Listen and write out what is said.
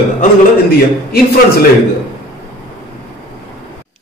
അത് നിങ്ങൾ എന്ത് ചെയ്യുക? ഇൻഫറൻസിൽ എഴുതുക.